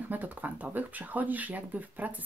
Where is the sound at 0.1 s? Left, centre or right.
Right.